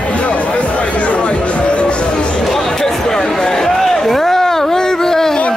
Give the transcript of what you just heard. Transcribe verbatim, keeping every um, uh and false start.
Pittsburgh, man. Yeah, Ravens!